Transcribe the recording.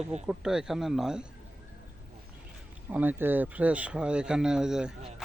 পুকুরটা এখানে নয়, অনেকে ফ্রেশ হয় এখানে। ওই যে।